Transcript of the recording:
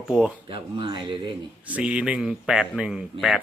ปู จับมาให้เลยเด้นี่ 4181 8